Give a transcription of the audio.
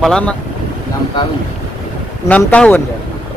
Lama? 6 tahun. 6 tahun? Ya.